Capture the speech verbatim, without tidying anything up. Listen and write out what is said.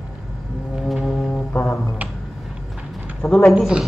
Hmm, paham. Satu lagi.